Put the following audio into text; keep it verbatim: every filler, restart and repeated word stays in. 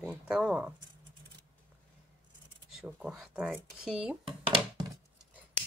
Então, ó, deixa eu cortar aqui.